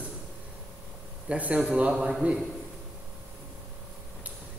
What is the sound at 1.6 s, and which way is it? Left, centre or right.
Speech, right.